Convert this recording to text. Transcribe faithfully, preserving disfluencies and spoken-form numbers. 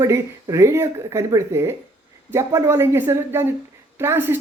Radio కనిపెడితే Japan వాళ్ళు ఏం చేశారు? దాన్ని ట్రాన్సిస్టర్.